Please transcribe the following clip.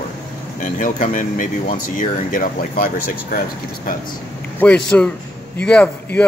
And he'll come in maybe once a year and get up like 5 or 6 crabs to keep his pets. Wait, so you have